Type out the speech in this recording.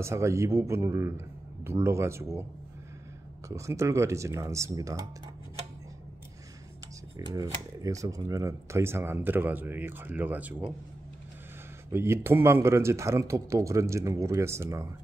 나사가 이 부분을 눌러 가지고 흔들거리지는 않습니다. 여기서 보면은 더 이상 안 들어가죠. 여기 걸려 가지고. 이 톱만 그런지 다른 톱도 그런지는 모르겠으나.